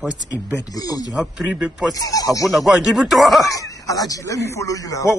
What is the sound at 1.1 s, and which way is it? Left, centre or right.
Speech, centre.